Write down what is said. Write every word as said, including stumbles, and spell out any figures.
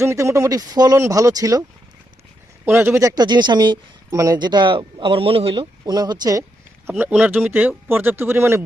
জমিতে মোটামুটি ফলন ভালো ছিল। ওনার জমিতে একটা জিনিস আমি মানে যেটা আমার মনে হইলো, ওনার হচ্ছে আপনার ওনার জমিতে পর্যাপ্ত পরিমাণে।